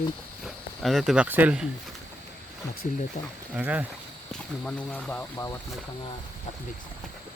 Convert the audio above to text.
Ano ti baksil? Baksil dayta. Okay. No mano nga bawat maysa nga takdik.